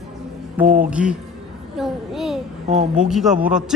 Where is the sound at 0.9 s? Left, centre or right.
Centre.